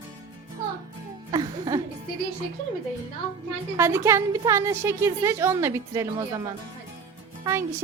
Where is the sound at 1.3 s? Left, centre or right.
Centre.